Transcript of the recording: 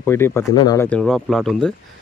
போயிட்டே பார்த்தீங்கன்னா 4500 ரூபா பிளாட் வந்து.